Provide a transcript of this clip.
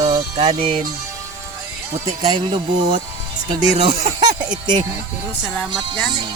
Kanin. Puti kayong lubot. Sa kaldero. Itim. Pero salamat gani.